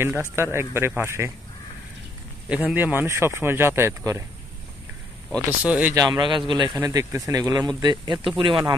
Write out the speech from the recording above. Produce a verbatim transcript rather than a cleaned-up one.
Main রাস্তার একবারে পাশে, এখান দিয়ে মানুষ সবসময় যাতায়াত করে। অথচ এই যে আমড়া গাছগুলো এখানে দেখতেছেন, এগুলোর মধ্যে এত পরিমাণ।